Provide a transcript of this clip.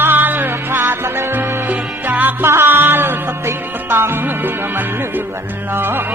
นขาดตะเลิดจากบ้านสติสตังมันเลื่อนลอ